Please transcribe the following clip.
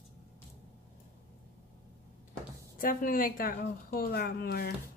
Definitely like that a whole lot more.